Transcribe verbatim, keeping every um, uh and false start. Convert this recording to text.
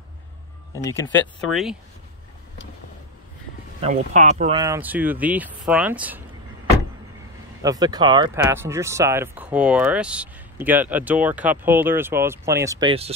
And you can fit three. Now we'll pop around to the front of the car, passenger side, of course. You got a door cup holder as well as plenty of space to